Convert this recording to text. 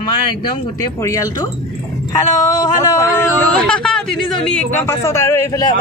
আমাৰ একদম গোটেই পৰিয়ালটো। হেল্ল' হেল্ল', তিনিজনী একদম পাছত আৰু এইফালে।